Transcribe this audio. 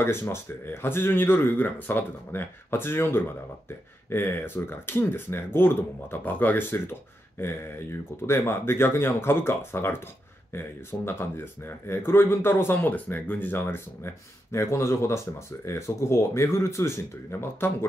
上げしまして、82ドルぐらいまで下がってたのがね、84ドルまで上がって、それから金ですね、ゴールドもまた爆上げしてるということで、まあ、で、逆に株価は下がると。そんな感じですね。黒井文太郎さんもですね、軍事ジャーナリストのね、こんな情報を出してます。速報、メフル通信というね、まあ、多分これ